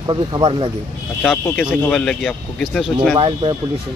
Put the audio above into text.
को भी खबर लगी। अच्छा, आपको कैसे खबर लगी? आपको किसने सूचना? मोबाइल पे पुलिस।